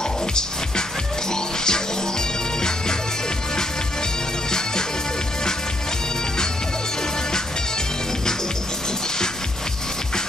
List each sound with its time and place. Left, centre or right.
0.0 s music: left
4.5 s music: left